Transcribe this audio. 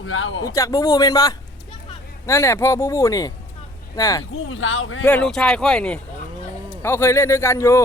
รู้จักบูบูเมนปะ นั่นแหละพ่อบูบูนี่ น่ะ คู่สาว เพื่อนลูกชายค่อยนี่ เขาเคยเล่นด้วยกันอยู่